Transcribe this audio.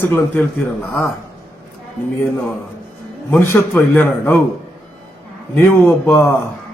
ಅಂತ ಹೇಳ್ತೀರಲ್ಲ, ನಿಮಗೇನು ಮನುಷ್ಯತ್ವ ಇಲ್ಲೇನ ಡೌ? ನೀವು ಒಬ್ಬ.